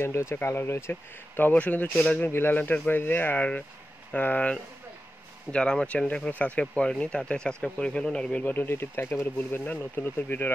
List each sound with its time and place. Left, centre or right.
0.0 s speech: left
5.5 s speech: centre
8.5 s speech: left